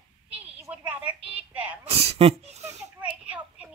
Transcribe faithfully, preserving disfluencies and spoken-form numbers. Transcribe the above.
He would rather eat them. He's such a great help to me.